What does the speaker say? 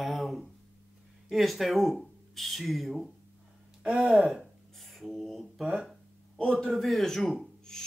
Este é o chiu, a sopa, outra vez o.